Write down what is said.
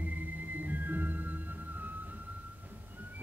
(no speech)